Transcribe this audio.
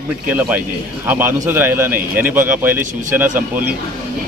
Admit केलं पाहिजे. हा माणूसच राहिला नाही. यांनी बघा, पहिले शिवसेना संपवली.